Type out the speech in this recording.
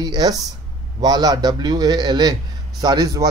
S Wala, WALA, Saris.